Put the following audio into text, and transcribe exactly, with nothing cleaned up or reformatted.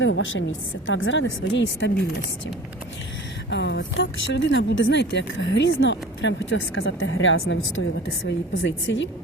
Ваше місце. Так, заради своєї стабільності. Так, що людина буде, знаєте, як грізно, прям хотіла сказати, грязно відстоювати свої позиції.